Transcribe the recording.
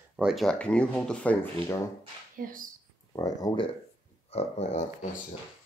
Right, Jack, can you hold the phone for me, darling? Yes. Right, hold it up like that. That's it.